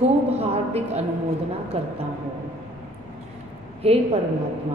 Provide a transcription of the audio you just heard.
खूब हार्दिक अनुमोदना करता हूँ। हे परमात्मा।